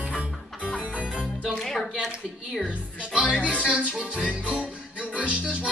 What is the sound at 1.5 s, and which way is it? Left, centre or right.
Speech, centre.